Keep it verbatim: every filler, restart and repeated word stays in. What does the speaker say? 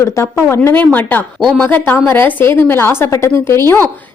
ஒரு தப்பா பண்ணவே மாட்டான். உன் மக தாமரை சேது மேல ஆசைப்பட்டதும் தெரியும்.